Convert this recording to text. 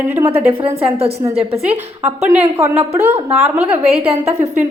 రెండింటి మధ్య డిఫరెన్స్ ఎంత వచ్చిందని చెప్పేసి. అప్పుడు నేను కొన్నప్పుడు నార్మల్గా వెయిట్ ఎంత 15.